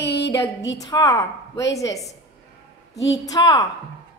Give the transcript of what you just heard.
The guitar. Where is this? Guitar.